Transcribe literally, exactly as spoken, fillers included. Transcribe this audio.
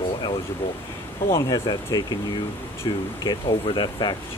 Eligible. How long has that taken you to get over that fact that